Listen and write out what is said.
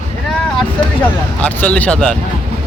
এটা 48,000। 48,000।